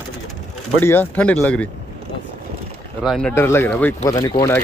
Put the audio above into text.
बढ़िया, ठंड नहीं लग रही? राय डर लग रहा है भाई, पता नहीं कौन आ।